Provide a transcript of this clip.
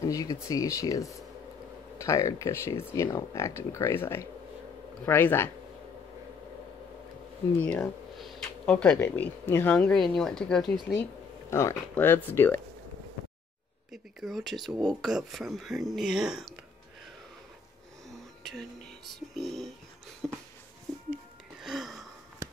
And as you can see, she is tired because she's, you know, acting crazy. Crazy. Yeah. Okay, baby. You hungry and you want to go to sleep? All right, let's do it. Baby girl just woke up from her nap. Oh, goodness me.